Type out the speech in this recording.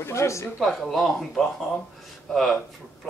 Well, it looked like a long bomb.